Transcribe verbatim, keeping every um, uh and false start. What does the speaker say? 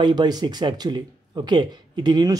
Pi by six actually. Okay, ಇದು ಇನ್ನೂ.